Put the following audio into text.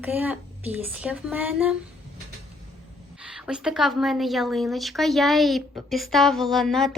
Таке після в мене. Ось така в мене ялиночка. Я її підставила на